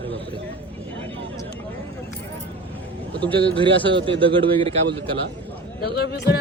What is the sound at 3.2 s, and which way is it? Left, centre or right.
A man's voice, centre.